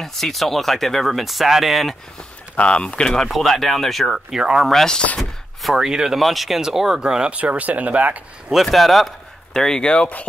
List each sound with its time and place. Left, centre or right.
0.0 s speech: centre
2.5 s speech: left
3.2 s speech: centre
4.4 s speech: centre
4.6 s speech: centre
5.6 s speech: centre
5.9 s speech: centre
6.1 s speech: centre
7.0 s speech: centre
8.6 s speech: centre